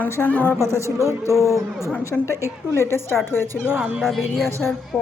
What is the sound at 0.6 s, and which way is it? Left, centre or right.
Speech, right.